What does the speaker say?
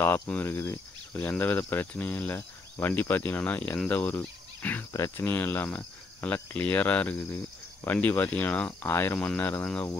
டாப்பும் இருக்குது. ஸோ எந்த வித பிரச்சனையும் இல்லை. வண்டி பார்த்திங்கன்னா எந்த ஒரு பிரச்சனையும் இல்லாமல் நல்லா கிளியராக இருக்குது. வண்டி பார்த்திங்கன்னா 1000 மணி நேரம் தாங்க.